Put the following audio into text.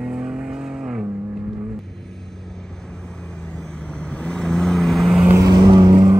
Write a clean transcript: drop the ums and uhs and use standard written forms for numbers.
(no speech)